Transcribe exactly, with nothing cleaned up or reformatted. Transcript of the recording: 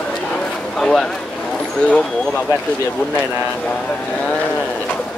อ้วนซื้อหัวหมูก็มาแวะซื้อเบียร์วุ้นได้นะ